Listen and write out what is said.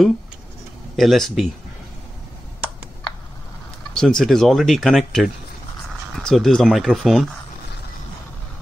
LSB. Since it is already connected, so this is the microphone.